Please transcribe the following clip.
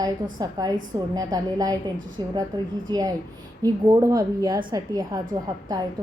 आहे तो सकाळीच सोडण्यात आलेला आहे. त्यांची शिवरात्र ही जी आहे ही गोड व्हावी यासाठी हा जो हप्ता आहे तो.